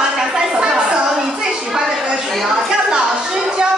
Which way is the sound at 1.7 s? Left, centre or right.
Centre.